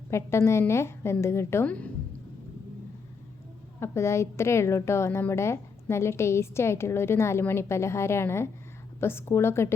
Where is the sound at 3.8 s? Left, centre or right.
Left.